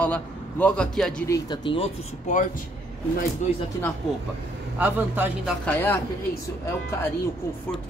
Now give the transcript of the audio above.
Logo aqui à direita tem outro suporte e mais dois aqui na popa. A vantagem da Kayaker é isso, é o carinho, o conforto.